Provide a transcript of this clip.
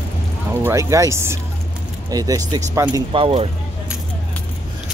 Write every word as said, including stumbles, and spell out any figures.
Alright guys, it is the expanding power.